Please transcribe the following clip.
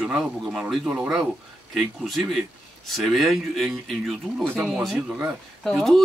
Porque Manolito ha logrado que inclusive se vea en YouTube lo que estamos haciendo acá. Todo. YouTube.